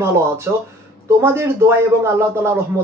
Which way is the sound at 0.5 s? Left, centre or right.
Centre.